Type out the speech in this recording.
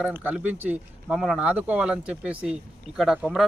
కల్పించి మమ్మల్ని ఆదుకోవాలని చెప్పేసి ఇక్కడ కొమరం.